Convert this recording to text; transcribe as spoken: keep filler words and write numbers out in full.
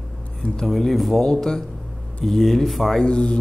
Então ele volta e ele faz.